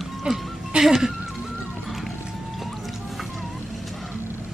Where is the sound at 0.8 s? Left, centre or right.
Centre.